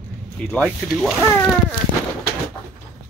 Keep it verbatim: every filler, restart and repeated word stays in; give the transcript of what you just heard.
He'd like to do.